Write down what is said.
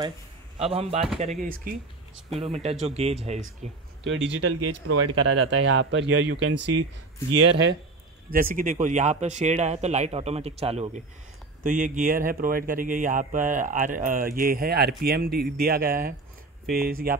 अब हम बात करेंगे इसकी स्पीडोमीटर जो गेज है इसकी। तो ये digital gauge provide करा जाता है यहाँ पर। Here you can see gear है, जैसे कि देखो यहाँ पर शेड आया तो लाइट ऑटोमेटिक चालू हो गई। तो ये गियर है प्रोवाइड करेंगे। यहाँ पर ये है RPM दिया गया है। फिर यहाँ।